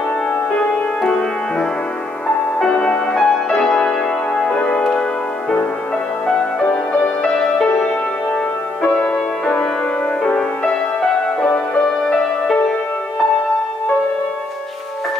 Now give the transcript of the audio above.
(no speech)